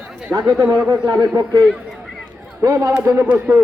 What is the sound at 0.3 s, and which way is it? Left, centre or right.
Speech, right.